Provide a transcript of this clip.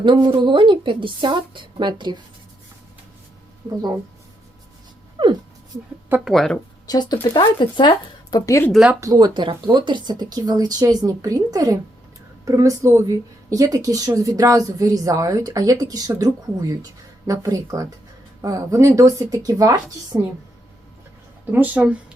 Одному рулоні 50 метрів було паперу. Часто питаєте, це папір для плотера. Плотер — це такі величезні принтери промислові. Є такі, що відразу вирізають, а є такі, що друкують, наприклад. Вони досить такі вартісні, тому що.